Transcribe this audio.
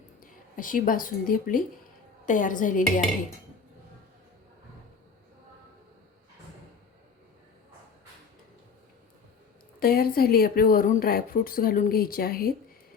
अशी बासुंदी आपली तयार झालेली आहे. तयार झाली आपले. वरून ड्रायफ्रूट्स घालून घ्यायचे आहेत.